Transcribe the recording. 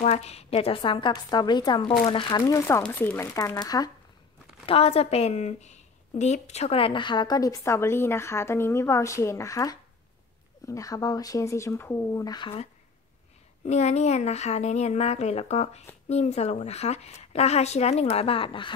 ว่าเดี๋ยวจะซ้ำกับสตรอเบอรี่จัมโบ้นะคะ มีอยู่2สีเหมือนกันนะคะ ก็จะเป็น dip ช็อกโกแลตนะคะ แล้วก็ dip สตรอเบอรี่นะคะ ตัวนี้มี ball chain นะคะ นี่นะคะ ball chain สีชมพูนะคะ เนื้อเนียนนะคะ เนื้อเนียนมากเลย แล้วก็นิ่ม slow นะคะ ราคาชิ้นละ100 บาทนะคะ